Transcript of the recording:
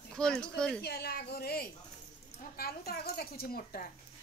ଖୋଲ, ଖୋଲ। ଦେଖି ଆଇଲା ଆଗରେ। ହଁ, କାଲୁ ତ ଆଗ ଦେଖୁଛେ ମୋରଟା।